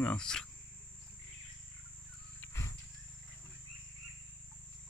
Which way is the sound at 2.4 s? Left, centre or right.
Centre.